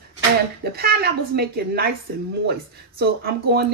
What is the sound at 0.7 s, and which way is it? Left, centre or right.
Speech, right.